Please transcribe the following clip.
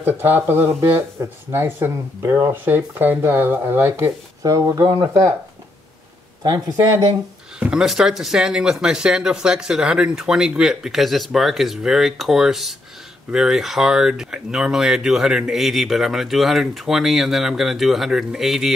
The top a little bit. It's nice and barrel shaped, kinda. I like it. So we're going with that. Time for sanding. I'm gonna start the sanding with my Sandoflex at 120 grit because this bark is very coarse, very hard. Normally I do 180, but I'm gonna do 120 and then I'm gonna do 180.